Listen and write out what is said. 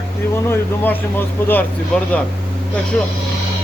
і воно і в домашньому господарстві бардак. Так що.